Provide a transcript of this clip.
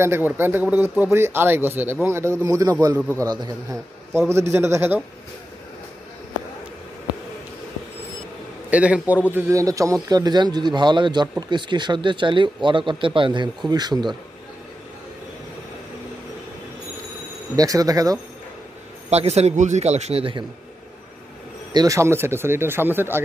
প্যান্টের কাপড় কিন্তু পুরোপুরি 2.5 গজের এবং এটা কিন্তু মদিনা বয়েলের উপর করা। দেখেন, হ্যাঁ, পরবর্তী ডিজাইনটা দেখা দাও। এই দেখেন পরবর্তী ডিজাইনটা চমৎকার ডিজাইন, যদি ভালো লাগে ঝটপট করে স্ক্রিনশট দিয়ে চাইলে অর্ডার করতে পারেন। দেখেন খুবই সুন্দর। ব্যাক সাইডে দেখা দাও, পাকিস্তানি গুলজির কালেকশন। এই দেখেন, এগুলো সামনের সাইডে, সরি এটা সামনের সাইড, আগে।